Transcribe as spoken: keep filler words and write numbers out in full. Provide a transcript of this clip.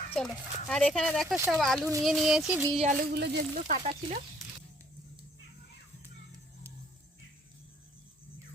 চলো, আর এখানে দেখো সব আলু নিয়ে নিয়েছি, বীজ আলুগুলো যেগুলো কাটা ছিল।